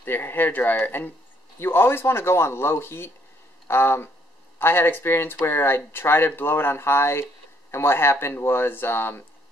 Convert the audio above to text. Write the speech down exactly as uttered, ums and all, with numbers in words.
the hairdryer. And you always want to go on low heat. Um, I had experience where I tried to blow it on high, and what happened was um,